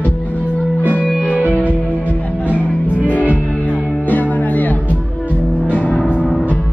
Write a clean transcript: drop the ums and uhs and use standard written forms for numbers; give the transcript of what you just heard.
Lia mana Lia?